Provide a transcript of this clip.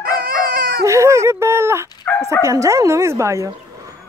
Che bella! Sta piangendo, mi sbaglio?